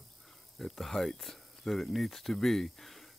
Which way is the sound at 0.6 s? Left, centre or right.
Centre.